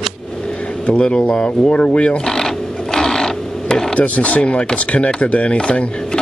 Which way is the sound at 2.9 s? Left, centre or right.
Centre.